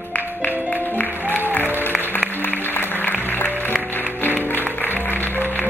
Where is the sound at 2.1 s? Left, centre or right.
Left.